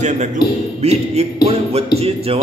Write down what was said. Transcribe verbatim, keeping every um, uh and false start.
ધ્યાન રાખજો, બીટ એક પણ વચ્ચે જવા.